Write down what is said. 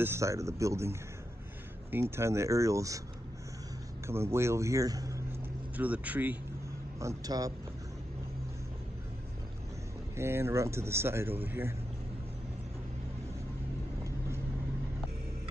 This side of the building. Meantime, the aerials coming way over here through the tree on top and around to the side over here.